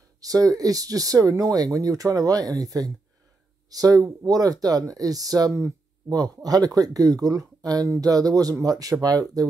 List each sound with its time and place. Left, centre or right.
0.2 s speech: right